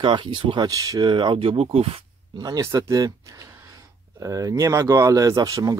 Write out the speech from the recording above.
i słuchać audiobooków. No niestety nie ma go, ale zawsze mogę.